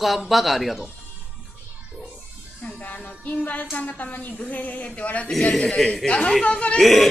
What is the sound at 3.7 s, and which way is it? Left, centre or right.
Speech, left.